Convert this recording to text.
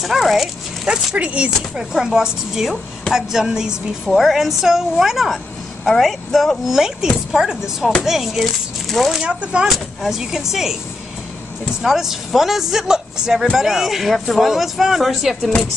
Said, all right, that's pretty easy for a Crumboss to do. I've done these before, and so why not? All right, the lengthiest part of this whole thing is rolling out the fondant, as you can see. It's not as fun as it looks, everybody. Yeah, you have to roll with fondant. First, you have to mix.